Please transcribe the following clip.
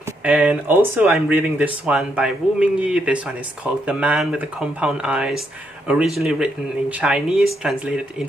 And also I'm reading this one by Wu Mingyi. This one is called The Man with the Compound Eyes, originally written in Chinese, translated into